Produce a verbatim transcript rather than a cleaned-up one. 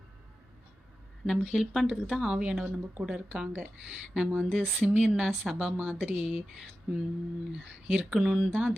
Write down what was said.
நம்ம ஹெல்ப் பண்ணுறதுக்கு தான் ஆவியானவர் நம்ம கூட இருக்காங்க. நம்ம வந்து சிமிர்னா சபை மாதிரி இருக்கணும்னு தான்.